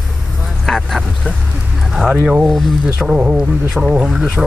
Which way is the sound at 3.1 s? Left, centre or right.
Centre.